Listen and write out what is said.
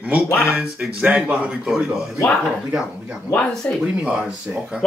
Mook is exactly what we thought he was. Why? We got one. We got one. Why is it safe? What do you mean, why is it safe? Okay.